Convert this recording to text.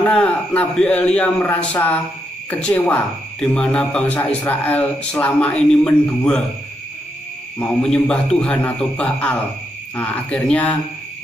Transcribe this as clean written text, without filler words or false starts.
Nabi Elia merasa kecewa di mana bangsa Israel selama ini mendua, mau menyembah Tuhan atau Baal. Nah, akhirnya